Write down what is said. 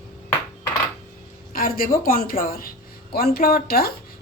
আর দেব cornflour. কর্নফ্লাওয়ারটা